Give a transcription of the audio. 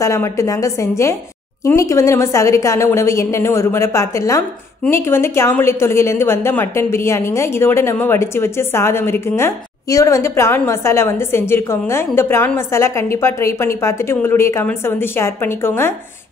மசாலா மட்டும்தாங்க செஞ்சேன். இன்றைக்கி வந்து நம்ம சகருக்கான உணவு என்னென்னு ஒரு முறை பார்த்துடலாம். இன்றைக்கி வந்து கியாமுல்லை தொழுகையிலேருந்து வந்த மட்டன் பிரியாணிங்க. இதோட நம்ம வடித்து வச்ச சாதம் இருக்குங்க. இதோட வந்து பிரான் மசாலா வந்து செஞ்சுருக்கோங்க. இந்த பிரான் மசாலா கண்டிப்பாக ட்ரை பண்ணி பார்த்துட்டு உங்களுடைய கமெண்ட்ஸை வந்து ஷேர் பண்ணிக்கோங்க.